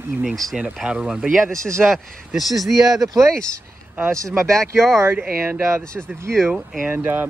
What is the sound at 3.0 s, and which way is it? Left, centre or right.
Speech, right.